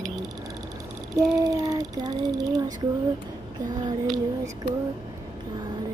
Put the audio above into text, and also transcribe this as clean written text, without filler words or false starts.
Yeah, I got a new high score, got a new high score, got a